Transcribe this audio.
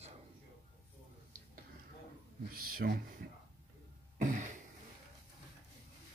Все.